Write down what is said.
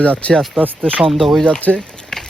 যাচ্ছি আস্তে আস্তে, সন্ধ্যা হয়ে যাচ্ছে।